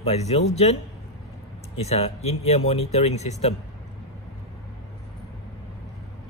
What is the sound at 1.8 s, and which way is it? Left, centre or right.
Speech, centre.